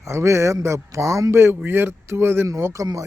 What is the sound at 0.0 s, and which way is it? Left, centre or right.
A man's voice, right.